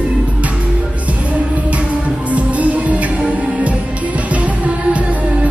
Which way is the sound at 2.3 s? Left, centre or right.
Right.